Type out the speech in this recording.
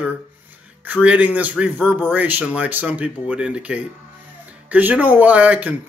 Creating this reverberation like some people would indicate. Because you know why I can